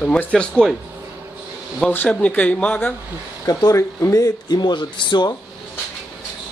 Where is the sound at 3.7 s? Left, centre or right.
Left.